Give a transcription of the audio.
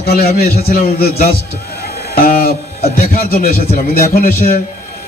সকালে আমি এসেছিলাম জাস্ট দেখার জন্য এসেছিলাম, কিন্তু এখন এসে।